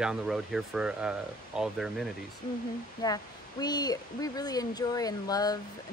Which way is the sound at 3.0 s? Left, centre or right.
Centre.